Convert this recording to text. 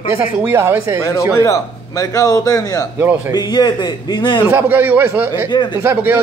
De esas subidas a veces de divisiones. Pero mira, mercadotecnia, yo lo sé. Billete, dinero. ¿Tú sabes por qué yo digo eso? ¿Entiendes? ¿Tú sabes por qué yo